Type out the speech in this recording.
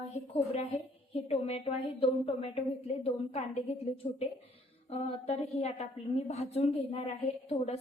हे खोबरं आहे, हे टोमॅटो आहे, 2 टोमॅटो घेतले, 2 कांदे घेतले छोटे. तर हे आता मी भाजून घेणार आहे थोडंसं.